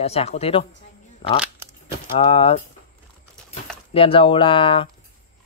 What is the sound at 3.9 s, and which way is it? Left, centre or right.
Speech, centre.